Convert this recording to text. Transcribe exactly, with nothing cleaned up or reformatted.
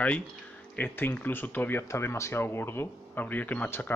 Este incluso todavía está demasiado gordo, habría que machacar.